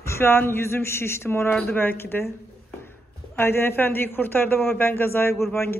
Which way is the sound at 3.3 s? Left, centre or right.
Centre.